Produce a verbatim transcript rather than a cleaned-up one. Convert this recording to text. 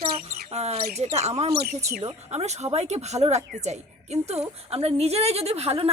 যেটা আমার মধ্যে ছিল, আমরা সবাইকে ভালো রাখতে চাই, কিন্তু আমরা নিজেরাই যদি ভালো না।